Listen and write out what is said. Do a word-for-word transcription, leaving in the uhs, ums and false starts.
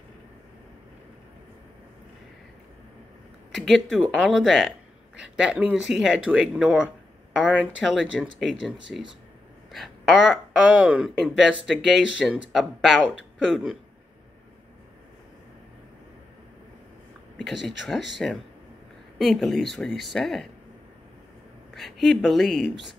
To get through all of that, that means he had to ignore our intelligence agencies, our own investigations about Putin, because he trusts him and he believes what he said. He believes.